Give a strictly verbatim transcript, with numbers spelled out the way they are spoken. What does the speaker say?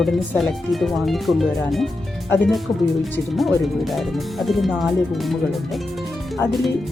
നിന്ന് സെലക്ട് ചെയ്ത് വാങ്ങിക്കൊണ്ടുവരാനും അതിനൊക്കെ ഉപയോഗിച്ചിരുന്ന ഒരു വീടായിരുന്നു. അതിൽ നാല് റൂമുകളുണ്ട്. അതിൽ.